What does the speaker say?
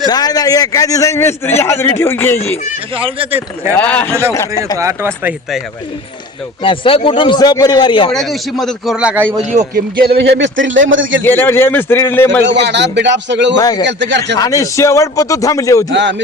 नाही नाही, एका दिवसाची मिस्त्री हाजरी ठेवून घ्यायची. लवकर येतो, 8 वाजता हित आहे ह्या बाहेर लवकर. नाही, सहकुटुंब सहपरिवार या. एवढ्या दिवशी मदत करू लागायची म्हणजे ओके. गेल्या वर्षी मिस्त्री लय मदत केली. गेल्या वर्षी या मिस्त्री लय मदत केली. वाडा बिडाप सगळं ओके केलं घरच्या. आणि शेवट पतू थांबले होते. हा.